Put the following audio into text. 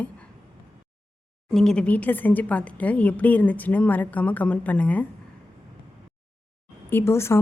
நீங்கள் இதை வீட்டில் செஞ்சு பார்த்துட்டு எப்படி இருந்துச்சுன்னு மறக்காமல் கமெண்ட் பண்ணுங்கள். இப்போது.